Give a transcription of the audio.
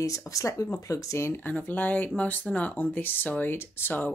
I've slept with my plugs in and I've laid most of the night on this side, so